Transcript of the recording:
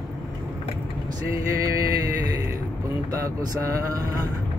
Kasi punta ako sa